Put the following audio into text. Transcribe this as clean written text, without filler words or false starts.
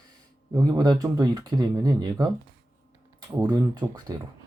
여기보다 좀 더 이렇게 되면은 얘가 오른쪽 그대로.